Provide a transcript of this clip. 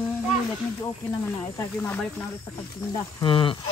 Bulilit, medyo okay naman na. Sabi mabalik na ulit sa pagtinda.